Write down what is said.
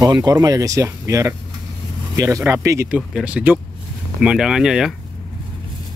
Pohon korma ya guys ya, biar rapi gitu, biar sejuk pemandangannya ya.